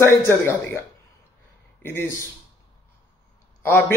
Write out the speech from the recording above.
సహించేది కాదు. ఇక ఇది ఆ.